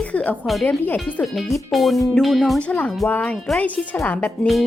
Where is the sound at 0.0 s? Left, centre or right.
Left.